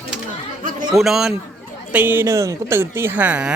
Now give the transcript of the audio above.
กูนอนตี 1 กูตื่นตี 5